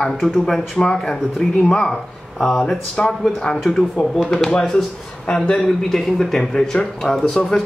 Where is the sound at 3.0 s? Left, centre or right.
Centre.